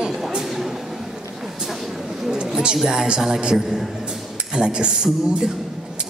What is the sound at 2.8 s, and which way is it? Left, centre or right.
A woman's voice, right.